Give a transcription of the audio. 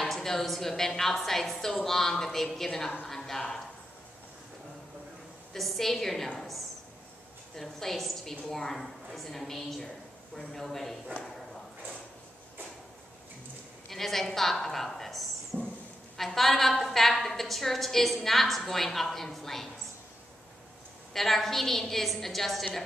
To those who have been outside so long that they've given up on God. The Savior knows that a place to be born is in a manger where nobody will ever welcome. And as I thought about this, I thought about the fact that the church is not going up in flames, that our heating is adjusted.